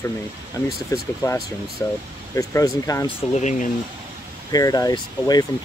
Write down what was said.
For me. I'm used to physical classrooms, so there's pros and cons to living in paradise away from